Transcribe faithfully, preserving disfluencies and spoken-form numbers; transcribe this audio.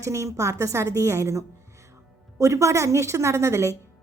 പാർത്ഥസാരഥിയായിരുന്നു. ഒരുപാട് അന്വേഷിച്ച് നടന്നതല്ലേ?